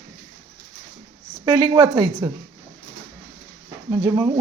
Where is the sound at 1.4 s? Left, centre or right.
Centre.